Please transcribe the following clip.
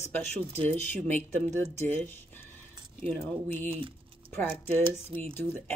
Special dish, you make them the dish. You know, we practice, we do the